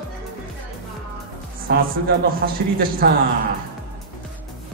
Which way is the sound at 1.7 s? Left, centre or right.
Right.